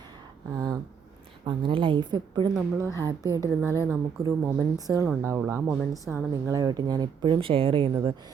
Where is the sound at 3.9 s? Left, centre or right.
Centre.